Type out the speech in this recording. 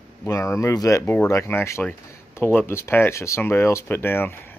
When I remove that board, I can actually pull up this patch that somebody else put down.